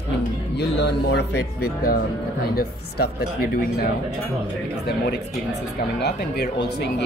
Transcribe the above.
I mean, you'll learn more of it with the kind of stuff that we're doing now, because there are more experiences coming up, and we're also engaged.